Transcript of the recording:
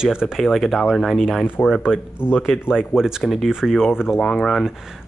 You have to pay like $1.99 for it, but look at like what it's going to do for you over the long run.